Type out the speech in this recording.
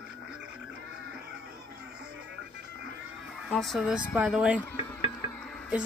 Also, this, by the way, is